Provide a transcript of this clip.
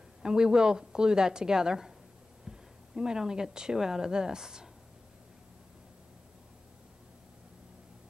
And we will glue that together. We might only get two out of this.